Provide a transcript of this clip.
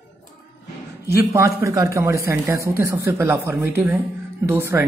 ये पांच प्रकार के हमारे सेंटेंस होते हैं। सबसे पहला अफर्मेटिव है, दूसरा।